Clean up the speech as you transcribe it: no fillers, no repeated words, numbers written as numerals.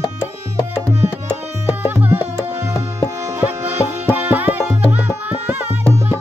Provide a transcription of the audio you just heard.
धीरे बरसा हो। का कही यार हमार।